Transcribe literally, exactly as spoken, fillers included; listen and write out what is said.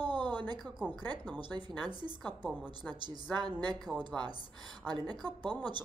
Neka konkretna, možda i financijska pomoć, znači za neke od vas, ali neka pomoć.